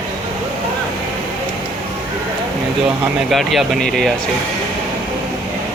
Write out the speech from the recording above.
ને જો સામે ગાંઠિયા બની રહ્યા છે.